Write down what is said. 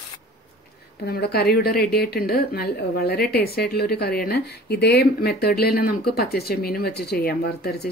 അപ്പോൾ നമ്മുടെ കറി ഇവിടെ റെഡി ആയിട്ടുണ്ട്. വളരെ ടേസ്റ്റ് ആയിട്ടുള്ള ഒരു കറിയാണ്. ഇതേ മെത്തേഡിൽ തന്നെ നമുക്ക് പച്ചച്ചെമ്മീനും വെച്ച് ചെയ്യാം, വറുത്തരച്ച്.